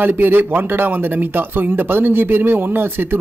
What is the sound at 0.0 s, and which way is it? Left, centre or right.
Speech, right.